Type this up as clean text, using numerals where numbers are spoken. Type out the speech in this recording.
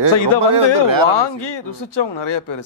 So இதை வந்து வாங்கி ருசிச்சவங்க நிறைய பேர்.